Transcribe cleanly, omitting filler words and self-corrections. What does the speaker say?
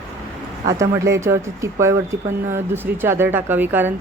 आता म्हटलं याच्यावरती टिपॉयवरती पण दुसरी चादर टाकावी, कारण.